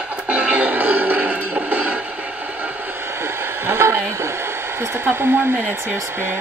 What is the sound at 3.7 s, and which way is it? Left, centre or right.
Speech, right.